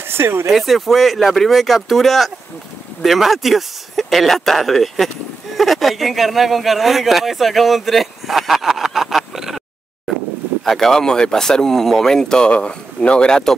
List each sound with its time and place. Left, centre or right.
0.1 s speech: right
0.5 s speech: centre
10.6 s speech: centre